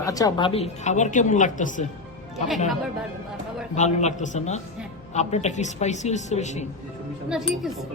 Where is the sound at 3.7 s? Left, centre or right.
Centre.